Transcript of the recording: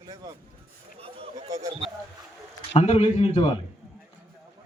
అందరూ లేచి నిల్చోవాలి.